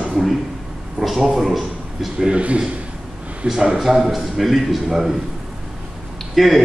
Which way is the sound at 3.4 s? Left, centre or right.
Centre.